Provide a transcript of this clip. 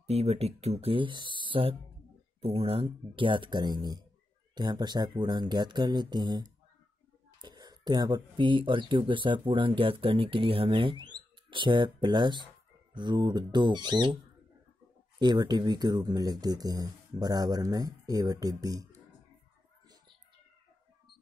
P बटे Q के सहपूर्णांक ज्ञात करेंगे। तो यहाँ पर सहपूर्णांक ज्ञात कर लेते हैं। तो यहाँ पर P और Q के सहपूर्णांक ज्ञात करने के लिए हमें 6 प्लस √2 को a बटे b के रूप में लिख देते हैं, बराबर में a बटे b।